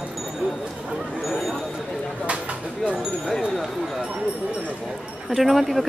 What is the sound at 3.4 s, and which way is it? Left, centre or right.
Speech, centre.